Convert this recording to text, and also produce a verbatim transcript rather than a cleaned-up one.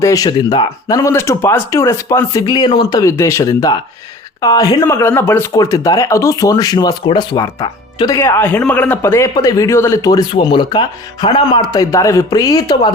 ಉದ್ದೇಶದಿಂದ, ನನಗೊಂದಷ್ಟು positive response ಸಿಗಲಿ ಎನ್ನುವಂಥ ಉದ್ದೇಶದಿಂದ ಆ ಹೆಣ್ಣುಮಗಳನ್ನ ಬಳಸ್ಕೊಳ್ತಿದ್ದಾರೆ. ಅದು ಸೋನು ಶ್ರೀನಿವಾಸ್ ಕೂಡ ಸ್ವಾರ್ಥ. ಜೊತೆಗೆ ಆ ಹೆಣ್ಮಗಳನ್ನ ಪದೇ ಪದೇ ವಿಡಿಯೋದಲ್ಲಿ ತೋರಿಸುವ ಮೂಲಕ ಹಣ ಮಾಡ್ತಾ ಇದ್ದಾರೆ ವಿಪರೀತವಾದ.